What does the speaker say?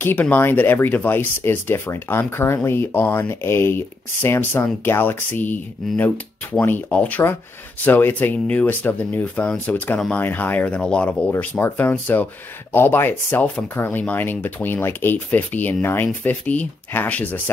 Keep in mind that every device is different. I'm currently on a Samsung Galaxy Note 20 Ultra, so it's a newest of the new phone, so it's going to mine higher than a lot of older smartphones. So all by itself, I'm currently mining between like 850 and 950 hashes a